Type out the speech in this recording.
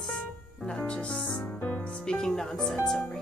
Not just speaking nonsense over